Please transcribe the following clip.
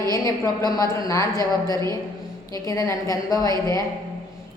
ಏನೇ ಪ್ರಾಬ್ಲಮ್ ಆದರೂ ನಾನು ಜವಾಬ್ದಾರಿ, ಏಕೆಂದರೆ ನನಗೆ ಅನುಭವ ಇದೆ.